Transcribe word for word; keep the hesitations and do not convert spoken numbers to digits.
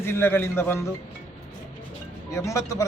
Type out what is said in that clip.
ಜಿಲ್ಲೆಗಳಿಂದ ಬಂದು ಎಂಬತ್ತು.